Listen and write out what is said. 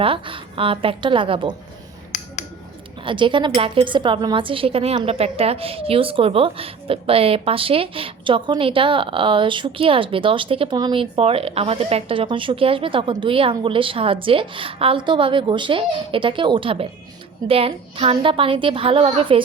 প্যাকটা লাগাবো। যেখানে ব্ল্যাক হেডসের প্রবলেম আছে সেখানেই আমরা প্যাকটা ইউজ করব। পাশে যখন এটা শুকিয়ে আসবে, 10 থেকে 15 মিনিট পর আমাদের প্যাকটা যখন শুকিয়ে আসবে তখন দুই আঙ্গুলের সাহায্যে আলতোভাবে ঘষে এটাকে উঠাবেন। দেন ঠান্ডা পানি দিয়ে ভালোভাবে ফেস।